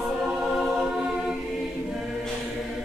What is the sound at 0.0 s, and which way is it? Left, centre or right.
Choir, centre.